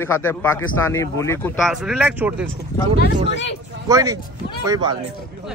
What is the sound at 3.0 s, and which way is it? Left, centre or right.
Speech, left.